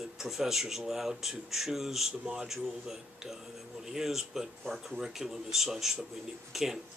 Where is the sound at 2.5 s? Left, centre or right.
Centre.